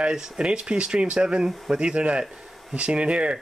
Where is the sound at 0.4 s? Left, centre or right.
Right.